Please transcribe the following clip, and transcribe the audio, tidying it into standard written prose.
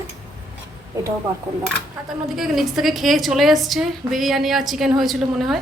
এটাও বার করলাম। তাতান ওদিকে নিচ থেকে খেয়ে চলে এসছে, বিরিয়ানি আর চিকেন হয়েছিল মনে হয়।